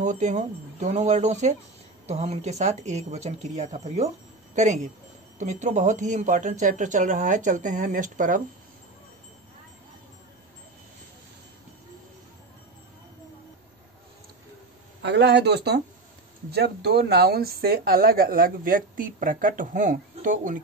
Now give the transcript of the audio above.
होते हों दोनों वर्डों से, तो हम उनके साथ एक वचन क्रिया का प्रयोग करेंगे। तो मित्रों बहुत ही इंपॉर्टेंट चैप्टर चल रहा है, चलते हैं नेक्स्ट पर। अब अगला है दोस्तों, जब दो नाउन से अलग अलग व्यक्ति प्रकट हों तो उनके।